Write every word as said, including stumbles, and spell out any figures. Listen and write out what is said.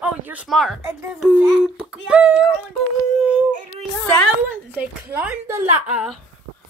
Oh, you're smart. And there's a Boop, boop, boop. So they climbed the ladder.